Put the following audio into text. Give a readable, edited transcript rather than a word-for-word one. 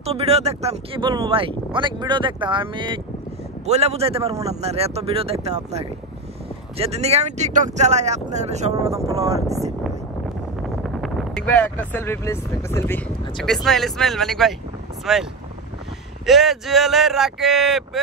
তো ভিডিও দেখতাম, কি বলবো ভাই, অনেক ভিডিও দেখতাম, আমি বইলা বুঝাইতে পারবো না আপনার, এত ভিডিও দেখতাম আপনাকে। যেদিন থেকে আমি টিকটক চালাই আপনার সর্বপ্রথম ফলোয়ার দিছি। মানিক ভাই একটা সেলফি প্লিজ, একটা সেলফি, একটা স্মাইল, স্মাইল মানিক ভাই, স্মাইল। এ জুয়েলের রাকিব।